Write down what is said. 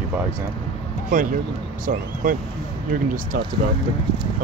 By example. Clint, Jurgen just talked about the